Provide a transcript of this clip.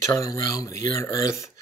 Eternal realm and here on earth.